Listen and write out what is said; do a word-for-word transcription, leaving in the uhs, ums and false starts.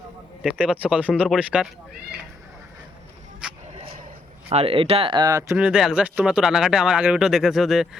দেখতে পাচ্ছ কত সুন্দর পরিষ্কার। আর এটা চুনি নদী অ্যাডজাস্ট, তোমরা তো রানাঘাটে আমার আগের ভিডিও দেখেছো যে।